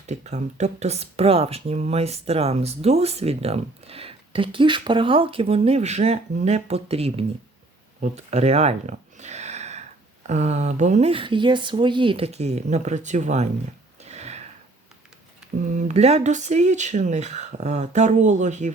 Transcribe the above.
Тобто справжнім майстрам з досвідом, такі шпаргалки вони вже не потрібні. От реально. Бо в них є свої такі напрацювання. Для досвідчених тарологів.